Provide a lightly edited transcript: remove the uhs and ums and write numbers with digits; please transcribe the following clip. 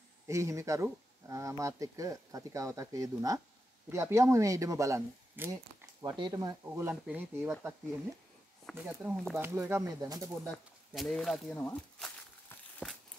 එහි හිමිකරු මාත් එක්ක කතිකාවතක් යෙදුනා. ඉතින් අපි යමු මේ ඉඩම බලන්න. මේ වටේටම ඔයගොල්ලන්ට පෙනේ තේ වත්තක් තියෙන්නේ. මේක ඇත්තටම හොඳ බංගලෝ එකක්. මේ දැනට පොඩ්ඩක් කැලේ වෙලා තියෙනවා.